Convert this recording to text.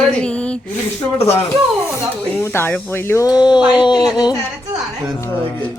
എനിക്ക് ഇഷ്ടപ്പെട്ട സാധനം. ഓ, താഴെ പോയില്ലോ. ചരച്ചതാണ്.